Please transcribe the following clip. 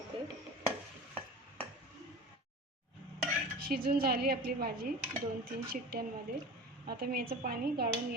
शिजून झाली आपली भाजी 2-3 शिट्ट्यांमध्ये. आता मी याचं पाणी गाळून.